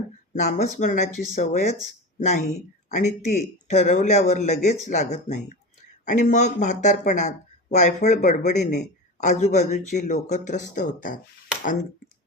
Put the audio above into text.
नामस्मरणाची सवयच नाही आणि ती ठरवल्यावर लगेच लागत नाही. आणि मग म्हातारपणात वायफळ बडबडीने आजूबाजूचे लोक त्रस्त होतात.